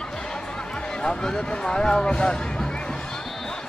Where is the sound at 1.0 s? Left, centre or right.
Centre.